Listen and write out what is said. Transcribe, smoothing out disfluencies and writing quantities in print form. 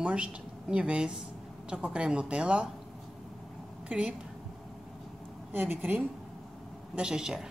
Qumësht, një vezë, çokokrem Nutella, kripë, heavy cream dhe sheqer.